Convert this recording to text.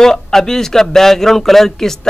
तो अभी इसका बैकग्राउंड कलर किस